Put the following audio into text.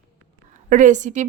Recipe.